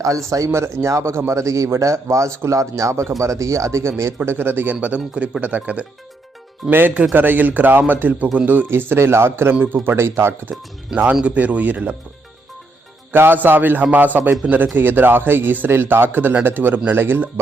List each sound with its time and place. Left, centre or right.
0.3 s a man's voice: right
11.2 s a man's voice: centre
13.1 s a man's voice: right